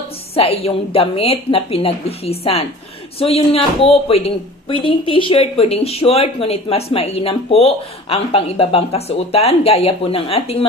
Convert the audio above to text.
Sa iyong damit na pinagbihisan. So yun nga po, pwedeng t-shirt, pwedeng short, ngunit mas mainam po ang pang-ibabang kasuotan gaya po ng ating